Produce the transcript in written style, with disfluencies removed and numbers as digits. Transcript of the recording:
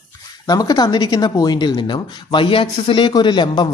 നമുക്ക് തന്നിരിക്കുന്ന പോയിന്റിൽ നിന്നും വൈ ആക്സിസിലേക്ക് ഒരു ലംബം.